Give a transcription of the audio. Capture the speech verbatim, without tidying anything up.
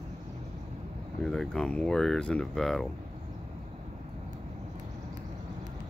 Here they come, warriors into battle.